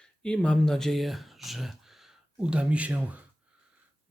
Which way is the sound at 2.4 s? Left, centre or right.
Right.